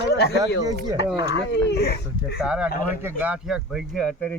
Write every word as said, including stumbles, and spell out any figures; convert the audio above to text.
ગાંઠિયા છે. તો કે તારા ડોહે કે ગાંઠિયા ભાઈ ગયા અત્યારે.